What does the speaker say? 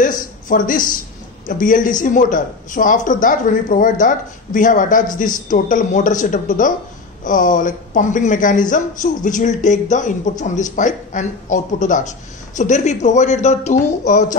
For this BLDC motor. So after that, when we provide that, we have attached this total motor setup to the like pumping mechanism, so which will take the input from this pipe and output to that. So there we provided the two